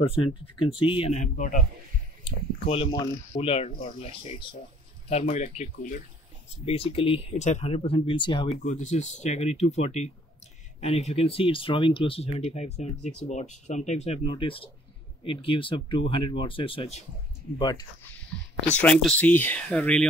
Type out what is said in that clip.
If you can see, and I have got a Colemon cooler, or let's say it's a thermoelectric cooler. So basically it's at 100%. We'll see how it goes. This is Jaggery 240, and if you can see, it's drawing close to 75, 76 watts. Sometimes I've noticed it gives up to 100 watts as such, but just trying to see really.